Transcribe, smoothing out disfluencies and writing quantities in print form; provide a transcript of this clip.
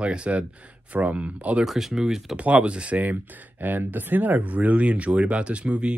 Like I said, from other Christmas movies, but the plot was the same. And the thing that I really enjoyed about this movie